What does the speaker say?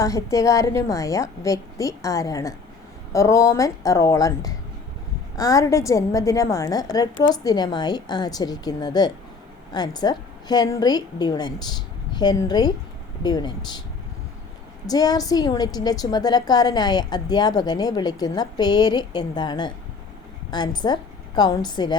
സാഹിത്യകാരനുമായ വ്യക്തി ആരാണ്? Romain Rolland. ആരുടെ ജന്മദിനമാണ് റെഡ് ക്രോസ് ദിനമായി ആചരിക്കുന്നത്? Answer Henry Dunant. Henry Dunant. JRC യൂണിറ്റിന്റെ ചുമതലക്കാരനായ അധ്യാപകനെ വിളിക്കുന്ന പേര് എന്താണ്? Answer councillor.